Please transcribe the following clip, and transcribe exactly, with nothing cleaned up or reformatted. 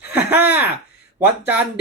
ฮ่าวันจันทร์